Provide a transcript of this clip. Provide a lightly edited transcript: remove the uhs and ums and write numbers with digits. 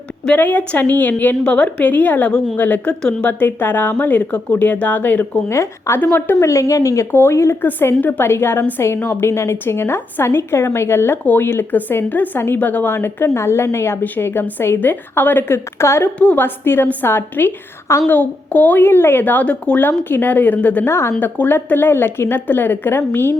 விரயச்சனி என்பவர் பெரிய அளவு உங்களுக்கு துன்பத்தை தராமல் இருக்கக்கூடியதாக இருக்குங்க. அது மட்டும் இல்லைங்க, நீங்கள் கோயிலுக்கு சென்று பரிகாரம் செய்யணும் அப்படின்னு நினைச்சீங்கன்னா சனிக்கிழமைகளில் கோயிலுக்கு சென்று சனி பகவானுக்கு நல்லெண்ணெய் அபிஷேகம் செய்து அவருக்கு கருப்பு வஸ்திரம் சாற்றி அங்கே கோயிலில் ஏதாவது குளம் கிணறு இருந்ததுன்னா அந்த குளத்தில் இல்லை கிணத்துல இருக்கிற மீன்.